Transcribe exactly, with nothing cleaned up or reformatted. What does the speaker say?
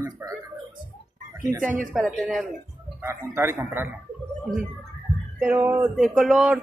Para tenerlos. quince años para tenerlo. Para juntar y comprarlo. Ujú. Pero de color.